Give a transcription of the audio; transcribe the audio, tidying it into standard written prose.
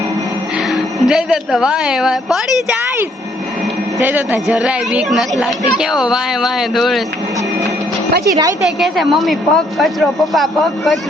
જયદત્ત વાહે વાહે પડી જાય. જયદત્ત જરાય બીક નથી લાગતી, કેવો વાહે વાહે દોડે. પછી રાતે કે છે, મમ્મી પગ કચરો, પપ્પા પગ કચરો.